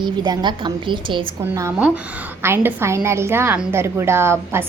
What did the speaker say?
ఈ విధంగా కంప్లీట్ చేసుకున్నాము. అండ్ ఫైనల్గా అందరు కూడా.